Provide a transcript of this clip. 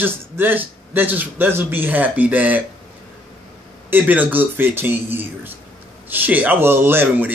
Let's just be happy that it been a good 15 years. Shit, I was 11 when